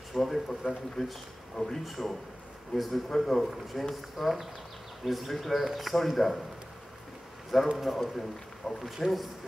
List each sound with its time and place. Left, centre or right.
0.1 s speech: centre
1.0 s speech: centre
1.6 s speech: left
1.9 s speech: centre
7.7 s speech: centre
8.0 s speech: centre